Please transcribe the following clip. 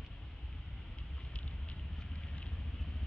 (no speech)